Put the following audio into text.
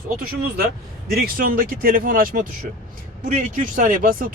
O tuşumuz da direksiyondaki telefon açma tuşu. Buraya 2-3 saniye basılı.